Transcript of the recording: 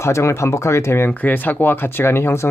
과정을 반복하게 되면 그의 사고와 가치관이 형성.